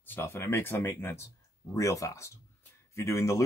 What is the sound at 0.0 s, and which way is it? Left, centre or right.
Speech, left.